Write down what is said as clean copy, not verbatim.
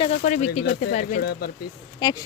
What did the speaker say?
টাকা করে বিক্রি করতে পারবেন। 100 টাকা পার পিস। 100।